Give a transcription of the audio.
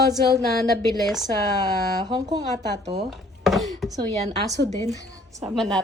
Puzzle na nabili sa Hong Kong ata to. So yan, aso din. Sama natin.